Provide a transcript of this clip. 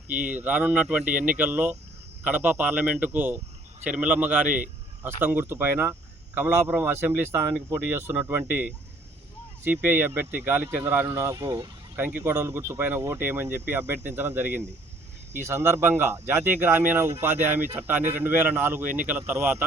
ఈ రానున్నటువంటి ఎన్నికల్లో కడప పార్లమెంటుకు షర్మిలమ్మ గారి హస్తం గుర్తుపైన, కమలాపురం అసెంబ్లీ స్థానానికి పోటీ చేస్తున్నటువంటి సిపిఐ అభ్యర్థి గాలి చంద్రారుణకు కంకి కొడవలు గుర్తుపైన ఓటు వేయమని చెప్పి అభ్యర్థించడం జరిగింది. ఈ సందర్భంగా జాతీయ గ్రామీణ ఉపాధి హామీ చట్టాన్ని 2004 ఎన్నికల తర్వాత.